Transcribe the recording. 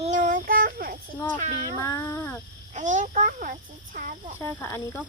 นู้นก็หัวไช งอกดีมาก อันนี้ก็หัวไชเท้าแบบ ใช่ค่ะ อันนี้ก็